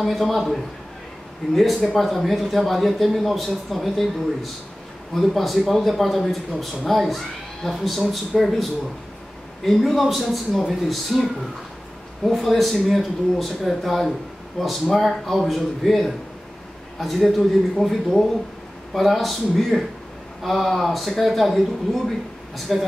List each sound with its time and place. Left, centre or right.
0.0 s speech: centre
9.7 s speech: centre
12.3 s speech: centre